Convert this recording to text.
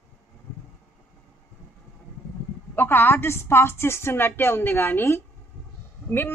ఒక orders pass చేస్తున్నట్టే ఉంది. కానీ.